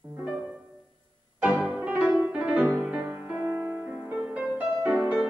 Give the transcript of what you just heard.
(no speech)